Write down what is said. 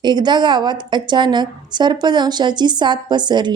एकदा गावात अचानक सर्पदंशाची साथ पसरली.